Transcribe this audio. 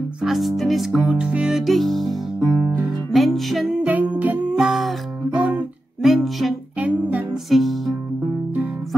Fasten ist gut für dich. Menschen denken nach und Menschen ändern sich.